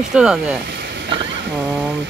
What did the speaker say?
人だね。ほん。